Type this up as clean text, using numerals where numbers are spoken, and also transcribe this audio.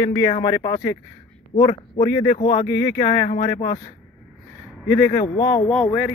भी है हमारे पास एक। और ये देखो आगे ये क्या है हमारे पास, ये देखे, वाह वाह वेरी।